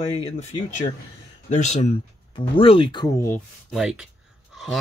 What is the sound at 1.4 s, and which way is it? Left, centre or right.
Speech, left.